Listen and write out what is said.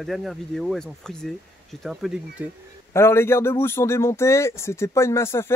La dernière vidéo, elles ont frisé, j'étais un peu dégoûté. Alors les garde-boue sont démontés, c'était pas une mince affaire.